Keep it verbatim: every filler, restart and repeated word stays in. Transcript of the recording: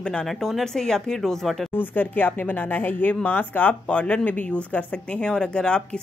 बनाना, toner से या फिर rose water use करके आपने बनाना है। ये मास्क आप पार्लर में भी यूज़ कर सकते हैं और अगर आप किसी।